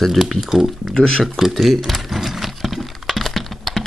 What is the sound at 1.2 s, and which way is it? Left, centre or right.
Speech, centre.